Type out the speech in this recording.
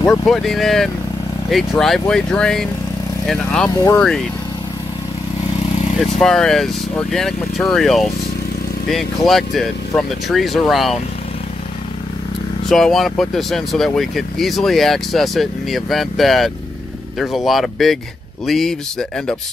We're putting in a driveway drain, and I'm worried as far as organic materials being collected from the trees around. So I want to put this in so that we can easily access it in the event that there's a lot of big leaves that end up